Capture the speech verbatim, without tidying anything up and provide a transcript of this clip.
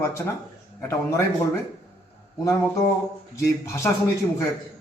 পারছে না, এটা অন্যরাই বলবে। ওনার মতো যে ভাষা শুনেছি মুখে।